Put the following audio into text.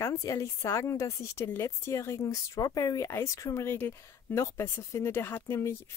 Ganz ehrlich sagen, dass ich den letztjährigen Strawberry Ice Cream Riegel noch besser finde. Der hat nämlich